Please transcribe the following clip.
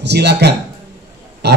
Silakan.